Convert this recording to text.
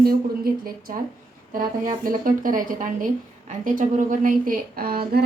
अंडे उकडून घेतले चार. तर आता हे आपल्याला कट करायचे अंडे आणि त्याच्याबरोबर नाही ते घरात.